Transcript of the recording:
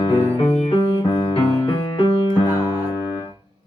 하나.